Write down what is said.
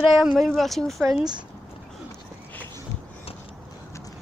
Today I'm with my two friends.